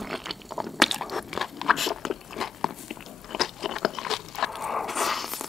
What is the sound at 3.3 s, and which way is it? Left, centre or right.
Crunch, left.